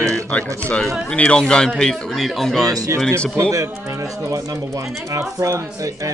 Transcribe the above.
Okay, so we need ongoing learning support. That's the number one. From.